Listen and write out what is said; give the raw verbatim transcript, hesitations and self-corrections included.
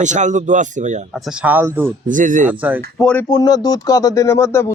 শাল দুধ দোয়াচ্ছি ভাইয়া। আচ্ছা, শাল দুধ। জি জি। আচ্ছা, পরিপূর্ণ দুধ কত দিনের মধ্যে?